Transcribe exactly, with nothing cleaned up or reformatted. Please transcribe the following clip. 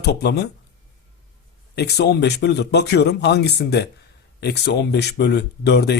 Toplamı eksi on beş bölü dört. Bakıyorum hangisinde eksi on beş bölü dörde.